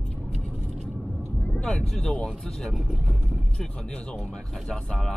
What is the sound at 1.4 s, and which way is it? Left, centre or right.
Vehicle, left.